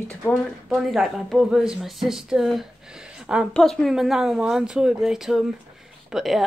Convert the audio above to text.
To Bonnie, like my brothers, my sister, and possibly my nan and my aunt later. But yeah.